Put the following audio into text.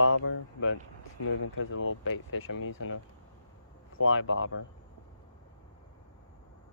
Bobber, but it's moving because of the little bait fish. I'm using a fly bobber.